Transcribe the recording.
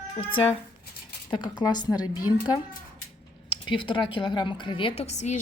Оця така класна рибінка. 1,5 кілограма креветок свіжих.